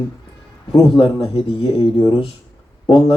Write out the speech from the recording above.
Ruhlarına hediye eyliyoruz. Onlar